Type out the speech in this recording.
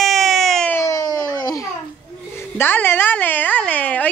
Dale, dale, dale.